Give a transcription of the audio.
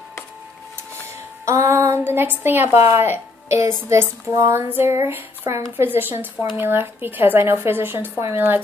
The next thing I bought is this bronzer from Physicians Formula, because I know Physicians Formula